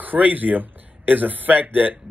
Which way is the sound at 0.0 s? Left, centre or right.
Right.